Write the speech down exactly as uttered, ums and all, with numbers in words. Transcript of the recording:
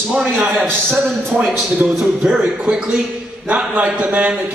Morning I have seven points to go through very quickly, not like the man that